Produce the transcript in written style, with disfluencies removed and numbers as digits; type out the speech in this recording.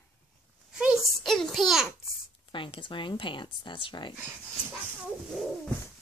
Face in pants. Frank is wearing pants, that's right.